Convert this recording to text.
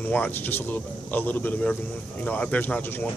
Watch just a little bit of everyone. You know, there's not just one.